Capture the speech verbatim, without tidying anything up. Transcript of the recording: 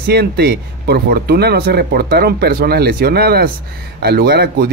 Por fortuna no se reportaron personas lesionadas. Al lugar acudió.